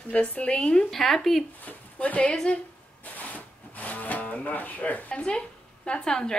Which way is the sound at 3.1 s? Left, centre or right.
Left.